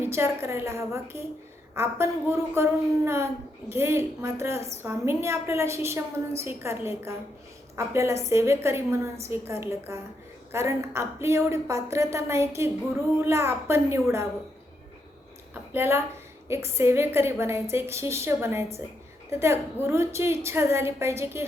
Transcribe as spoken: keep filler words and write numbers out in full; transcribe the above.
विचार करायला हवा की आपण गुरु करून घेईल, मात्र स्वामींनी आपल्याला शिष्य म्हणून स्वीकारले का, आपल्याला सेवेकरी म्हणून स्वीकारलं का? कारण आपली एवढी पात्रता नाही की गुरुला आपण निवडावं. आपल्याला एक सेवेकरी बनायचं, एक शिष्य बनायचं आहे, तर त्या गुरुची इच्छा झाली पाहिजे की.